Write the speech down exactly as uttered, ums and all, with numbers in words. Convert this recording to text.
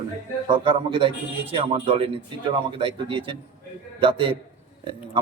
সরকার আমাকে দায়িত্ব দিয়েছে, আমার দলের নেতৃত্বরা আমাকে দায়িত্ব দিয়েছেন যাতে।